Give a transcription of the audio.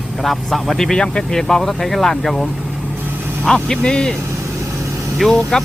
กราบสวัสดีไปยังเพจบ่าวผู้ไทยกันล้านครับผม เอาคลิปนี้ อยู่กับ